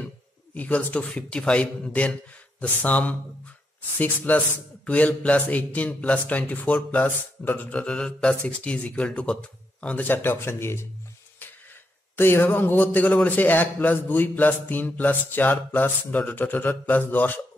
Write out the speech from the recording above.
Equals to 55, then the sum 6 plus 12 plus 18 plus 24 plus dot dot dot plus 60 is equal to কত? আমাদের চারটে option দিয়েছে। তো এইভাবে অঙ্ক করতে গেলে বলেছে 1 plus 2 plus 3 plus 4 plus dot dot dot dot plus 10।